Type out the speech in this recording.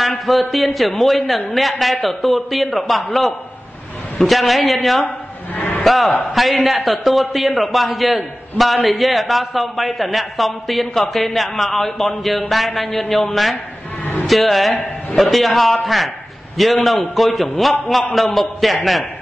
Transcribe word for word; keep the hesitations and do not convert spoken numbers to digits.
នធ្វើទានជាមួយនឹងអ្នកដែលទទួលទានរបស់លោក អញ្ចឹងហ៎ញាតិញោម។ បើហើយអ្នកទទួលទានរបស់យើង បើនិយាយឲ្យដល់សំបីតអ្នកសុំទាន ក៏គេអ្នកមកឲ្យបនយើងដែរណាញាតិញោមណា ជឿហ៎? ឧទាហរណ៍ថាយើងនៅអង្គុយចងក់ងក់នៅមុខផ្ទះហ្នឹង។